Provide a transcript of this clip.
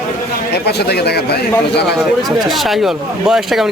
এ পাশে থেকে দেখান ভাই, একটু জ্বালাইছে। আচ্ছা, শাহিওয়াল। বয়সটা কেমন?